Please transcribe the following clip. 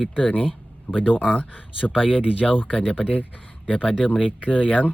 Kita ni berdoa supaya dijauhkan daripada mereka yang.